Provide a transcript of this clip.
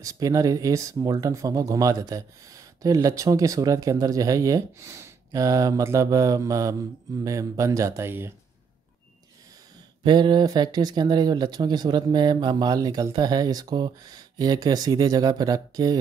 Spinner इस molten form को घुमा देता है। तो ये लच्छों की सूरत के अंदर जो है ये मतलब बन जाता है ये। फिर फैक्ट्रीज़ के अंदर ये जो लच्छों की सूरत में माल निकलता है, इसको एक सीधे जगह पर रख के।